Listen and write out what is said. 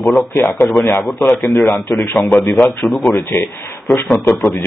উপলক্ষে আকাশবাণী আগরতলা কেন্দ্রের আঞ্চলিক সংবাদ বিভাগ শুরু করেছে প্রশ্নোত্তর প্রতিযোগিতা।